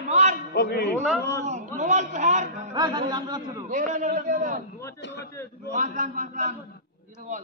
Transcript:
ও কি?